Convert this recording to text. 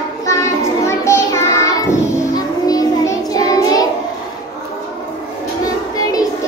पांच मोटे हाथी अपने घर चले। मकड़ी।